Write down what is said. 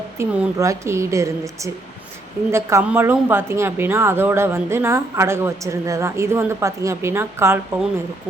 3 ரூபாய்க்கு ஈடு இருந்துச்சு. இந்த கம்மலும் பார்த்திங்க அப்படின்னா அதோட வந்து நான் அடகு வச்சுருந்தது தான். இது வந்து பார்த்திங்க அப்படின்னா 1/4 பவுன் இருக்கும்.